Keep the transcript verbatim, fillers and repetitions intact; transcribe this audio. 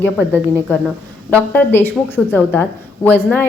पद्धतीने करणं. डॉक्टर देशमुख सुचवतात, वजना.